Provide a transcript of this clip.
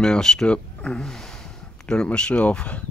Messed up. Done it myself.